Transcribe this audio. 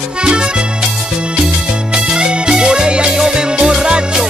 Por ella yo me emborracho.